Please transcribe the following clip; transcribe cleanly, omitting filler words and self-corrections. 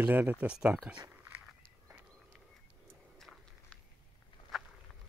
Piliavietės takas.